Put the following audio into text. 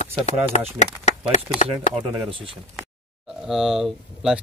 Sarfaraz Hashmi, vice president, Auto Nagar association.